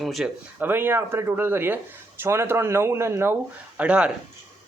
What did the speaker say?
છે. હવે અહીંયા આપણે ટોટલ કરીએ, 6 ને 3 9 ને 9 18.